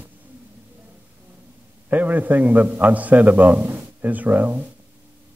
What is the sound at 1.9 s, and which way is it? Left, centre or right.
A man's voice, right.